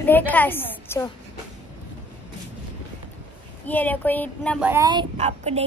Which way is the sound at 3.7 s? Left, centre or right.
Centre.